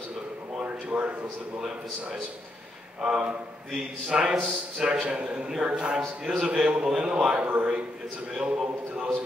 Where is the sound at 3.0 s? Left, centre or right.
Right.